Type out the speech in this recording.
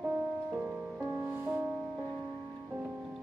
(no speech)